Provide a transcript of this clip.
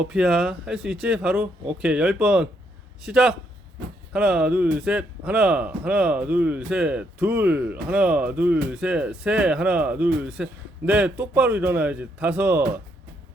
버피야 할 수 있지? 바로 오케이. 10번 시작. 하나 둘 셋, 하나, 하나 둘 셋, 둘, 하나 둘 셋, 셋, 하나 둘 셋, 넷. 똑바로 일어나야지. 다섯.